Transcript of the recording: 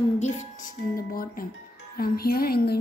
Gifts in the bottom. From here I'm going